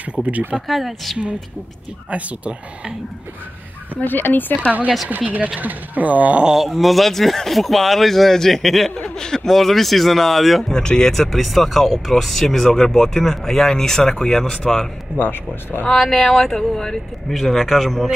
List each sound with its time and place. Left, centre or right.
0.0 s speech: right
0.7 s speech: centre
2.0 s speech: right
4.0 s speech: left
4.6 s speech: right
6.4 s speech: centre
6.7 s speech: centre
8.9 s speech: centre
9.5 s speech: centre
10.7 s speech: centre
11.1 s speech: centre
15.1 s speech: left
15.9 s speech: centre
17.4 s speech: centre